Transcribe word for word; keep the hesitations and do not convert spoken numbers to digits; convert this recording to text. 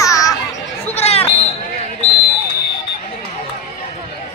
சூப்பரா.